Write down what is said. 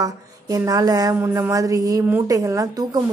என்னால் முன்ன மாதிரி மூட்டைகள்லாம் தூக்க